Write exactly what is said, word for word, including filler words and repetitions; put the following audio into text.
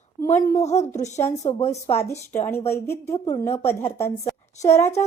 मनमोहक दृश्यांसोबत स्वादिष्ट आणि वैविध्यपूर्ण पदार्थांचं शहराच्या.